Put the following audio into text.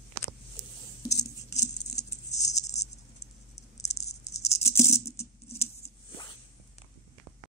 (no speech)